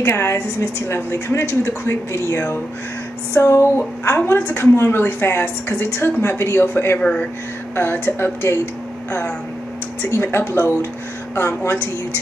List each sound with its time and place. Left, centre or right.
0.0 s a woman's voice: left
7.0 s speech: centre
7.7 s a woman's voice: left
10.0 s a woman's voice: left